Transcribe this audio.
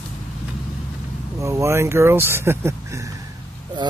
Well, wine girls.